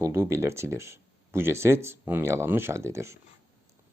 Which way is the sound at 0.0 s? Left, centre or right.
Right.